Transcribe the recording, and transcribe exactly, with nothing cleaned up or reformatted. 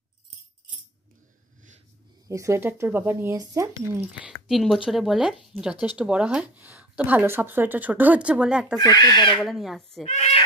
এই সোয়েটারটার বাবা নিয়ে এসছে, তিন বছরে বলে যথেষ্ট বড় হয়, তো ভালো। সব সোয়েটার ছোটো হচ্ছে বলে একটা সোয়েটার বড় বলে নিয়ে আসছে।